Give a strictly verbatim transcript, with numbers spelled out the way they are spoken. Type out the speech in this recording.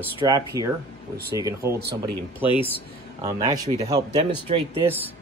A strap here so you can hold somebody in place. Um, actually, to help demonstrate this,